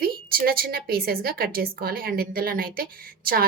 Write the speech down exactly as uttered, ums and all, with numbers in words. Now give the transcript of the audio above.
చిన్న చిన్న పీసెస్గా కట్ చేసుకోవాలి. అండ్ ఇందులోనైతే చాలా.